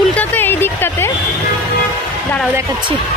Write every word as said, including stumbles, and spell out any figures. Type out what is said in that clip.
স্কুলটা তো এই দিকটাতে, দাঁড়াও দেখাচ্ছি।